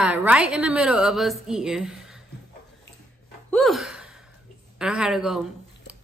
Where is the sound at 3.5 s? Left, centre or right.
Centre.